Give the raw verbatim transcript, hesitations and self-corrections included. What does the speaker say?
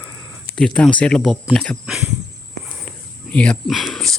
ติดตั้งเซตระบบนะครับ นี่ครับ